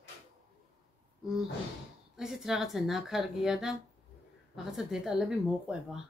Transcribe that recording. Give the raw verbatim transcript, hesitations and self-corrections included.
მჰმ. ესეც რაღაცა ნაქარგია და რაღაცა დეტალები მოყვება.